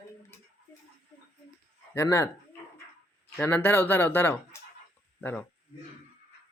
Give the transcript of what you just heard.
জান্নাত, জান্নাত, দাঁড়াও দাঁড়াও দাঁড়াও দাঁড়াও।